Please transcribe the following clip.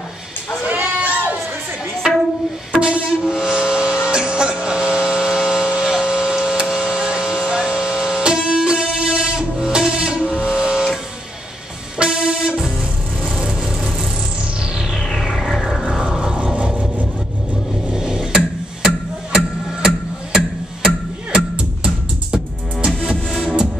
Yeah.